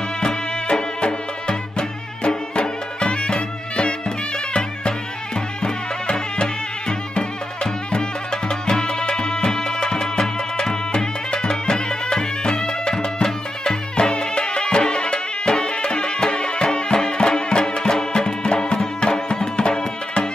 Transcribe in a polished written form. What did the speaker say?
(no speech)